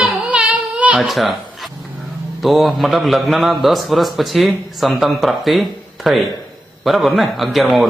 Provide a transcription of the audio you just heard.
અચ્છા, તો મતલબ લગ્નના 10 વર્ષ પછી સંતાન પ્રાપ્તિ થઈ, બરાબર ને? 11મા.